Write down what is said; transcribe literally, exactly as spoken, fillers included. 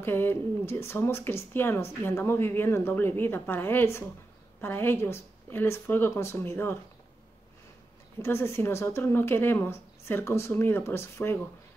Que somos cristianos y andamos viviendo en doble vida, para eso, para ellos, Él es fuego consumidor. Entonces, si nosotros no queremos ser consumidos por ese fuego,